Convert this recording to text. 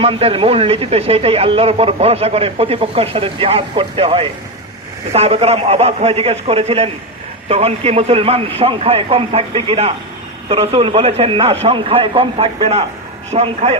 মুসলমানদের মূল নীতিতে সেইটাই আল্লাহর উপর ভরসা করে প্রতিপক্ষের সাথে জিহাদ করতে হয়। সাহাবায়ে কেরাম অবাক হয়ে জিজ্ঞেস করেছিলেন, তখন কি মুসলমান সংখ্যায় কম থাকবে কিনা? তো রসুল বলেছেন, না, সংখ্যায় কম থাকবে না, সংখ্যায়।